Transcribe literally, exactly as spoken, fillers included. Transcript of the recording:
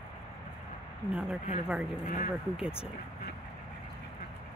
Now they're kind of arguing over who gets it.